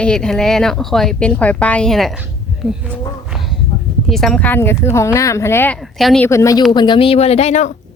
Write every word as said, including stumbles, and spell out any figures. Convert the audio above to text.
เฮ็ดหั้นแหละเนาะคอยเป็นคอยไปหั้นแหละ ที่สำคัญก็คือห้องน้ำหั้นแหละแถวนี้เพิ่นมาอยู่เพิ่นก็มีเบิดเลยได้เนาะ